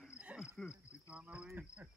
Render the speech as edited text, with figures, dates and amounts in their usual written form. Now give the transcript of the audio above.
It's not no egg.